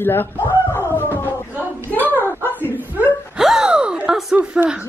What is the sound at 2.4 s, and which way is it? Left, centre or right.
Whimper, left.